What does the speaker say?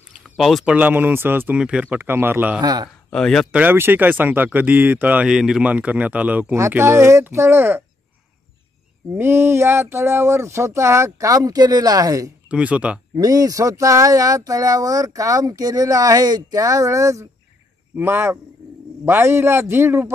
पाऊस पडला म्हणून सहज तुम्ही फेरफटका मारला. हा. ह्या तळ्याविषयी काय सांगता? कधी तळा हे निर्माण करण्यात आलं, कोण केलं? आता हे तळ मी या तळ्यावर स्वतः काम केलेलं आहे. तुम्ही स्वतः? मी स्वतः या तळ्यावर काम केलेलं आहे. त्यावेळेस बाईला 1.5 रुपये.